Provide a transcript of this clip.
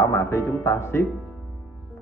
Mà khi chúng ta siết.